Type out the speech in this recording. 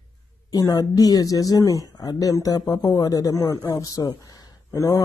Inna days, yuh see mi? A dem type a power deh di man have, so mi nuh